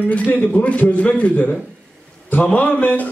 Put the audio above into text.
Önümüzdeydi. Bunu çözmek üzere tamamen.